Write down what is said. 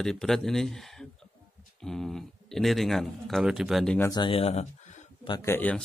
Dari berat ini ringan kalau dibandingkan saya pakai yang.